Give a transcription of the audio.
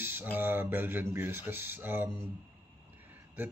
Belgian beers because the